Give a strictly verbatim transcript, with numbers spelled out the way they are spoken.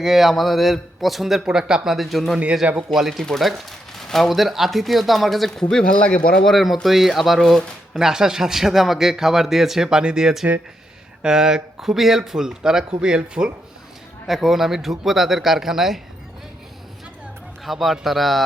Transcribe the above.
আমাদের পছন্দের প্রোডাক্ট আপনাদের জন্য নিয়ে যাব, কোয়ালিটি প্রোডাক্ট। ওদের আতিথেয়তা আমার কাছে খুবই ভালো লাগে। বরাবরের মতোই আবারও মানে আসার সাথে সাথে আমাকে খাবার দিয়েছে, পানি দিয়েছে, খুবই হেল্পফুল তারা, খুবই হেল্পফুল। এখন আমি ঢুকবো তাদের কারখানায়, খাবার তারা।